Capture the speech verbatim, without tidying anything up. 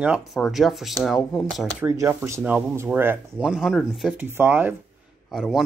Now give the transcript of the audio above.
Up for our Jefferson albums, our three Jefferson albums, we're at one hundred fifty-five out of one.